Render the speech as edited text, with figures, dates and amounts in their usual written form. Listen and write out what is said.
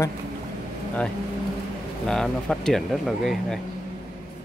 Đây, lá nó phát triển rất là ghê đây.